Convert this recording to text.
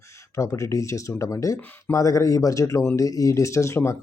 Property deal చేస్తూ ఉంటామండి. మా దగ్గర ఈ బడ్జెట్లో ఉంది, ఈ డిస్టెన్స్లో మాకు.